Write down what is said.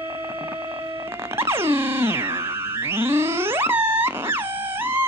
(no speech)